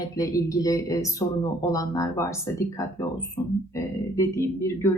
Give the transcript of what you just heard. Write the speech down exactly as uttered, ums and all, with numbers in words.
İlgili e, sorunu olanlar varsa dikkatli olsun e, dediğim bir görüntü.